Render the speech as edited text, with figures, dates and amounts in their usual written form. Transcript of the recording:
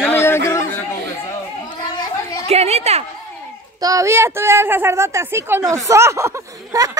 Kenita, todavía estuviera el sacerdote así con los ojos.